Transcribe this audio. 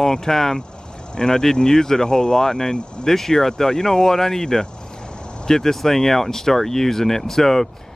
Long time, and I didn't use it a whole lot. And then this year I thought, you know what, I need to get this thing out and start using it. So